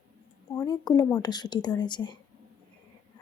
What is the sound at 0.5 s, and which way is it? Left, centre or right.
A woman's voice, centre.